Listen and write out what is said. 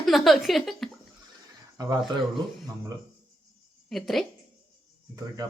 നോക്ക്. അപ്പൊ അത്രേ ഉള്ളൂ. നമ്മൾ എത്ര? ഇത്രയൊക്കെ.